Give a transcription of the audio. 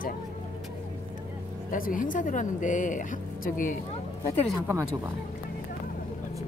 나 지금 행사 들어왔는데 저기 배터리 잠깐만 줘봐.